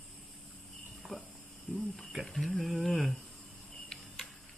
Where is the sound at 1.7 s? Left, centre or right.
Centre.